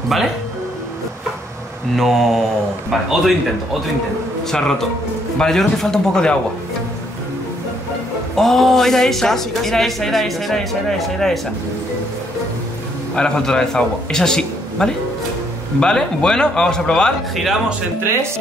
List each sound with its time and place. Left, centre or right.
2.0 s speech: centre
4.5 s speech: centre
8.4 s speech: centre
13.1 s a man's voice: centre